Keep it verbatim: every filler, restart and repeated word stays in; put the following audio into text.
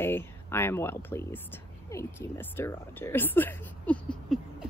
I am well pleased. Thank you, Mister Rogers.